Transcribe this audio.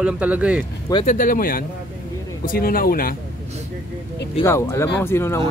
Alam talaga eh. Kuya Ted, alam mo yan? Kung sino na una? Ikaw, alam mo kung sino na una?